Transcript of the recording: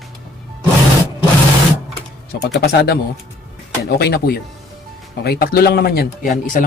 So pagkapasada mo, yan, okay na po yun. Okay, tatlo lang naman yan. Yan, isa lang.